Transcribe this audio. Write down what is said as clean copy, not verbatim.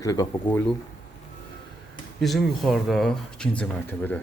Qapı qoyulub. Bizim yuxarıda ikinci mərtəbədə.